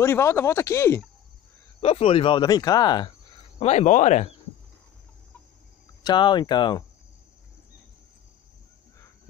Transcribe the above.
Florivalda, volta aqui! Ô, Florivalda, vem cá! Não vai embora! Tchau, então.